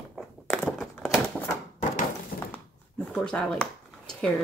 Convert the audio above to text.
And of course, I like tear